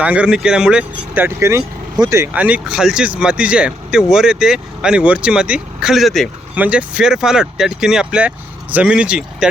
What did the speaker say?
नांगरणी केल्यामुळे त्या ठिकाणी होते आणि खालचीच माती जी आहे ते वर येते आणि वरची माती खाली जाते. म्हणजे फेरफालट त्या ठिकाणी आपल्या जमिनीची त्या.